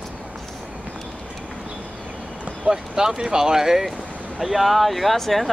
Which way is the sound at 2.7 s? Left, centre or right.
Centre.